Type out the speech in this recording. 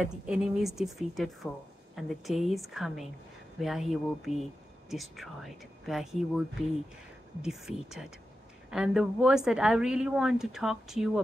The enemy's defeated foe, and the day is coming where he will be destroyed, where he will be defeated. And the verse that I really want to talk to you